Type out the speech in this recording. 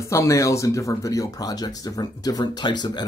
Thumbnails and different video projects, different types of